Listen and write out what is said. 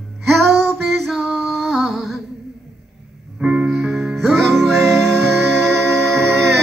Help is on the way.